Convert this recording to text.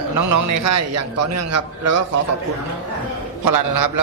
น้องๆในค่ายอย่างต่อเนื่องครับ แล้วก็ขอขอบคุณ พ่อรันนะครับ